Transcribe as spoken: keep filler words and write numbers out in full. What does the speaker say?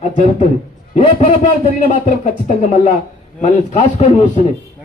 అది జరుగుతుంది. ఏ పొరపాటు జరిగినా మాత్రం ఖచ్చితంగా మళ్ళా మళ్ళీ కాసుకొని వస్తుంది.